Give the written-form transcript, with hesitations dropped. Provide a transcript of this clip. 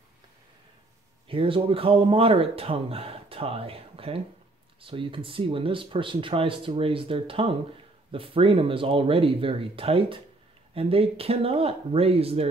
Here's what we call a moderate tongue tie, okay? So you can see when this person tries to raise their tongue, the frenum is already very tight and they cannot raise their